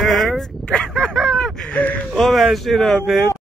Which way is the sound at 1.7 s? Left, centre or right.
Left.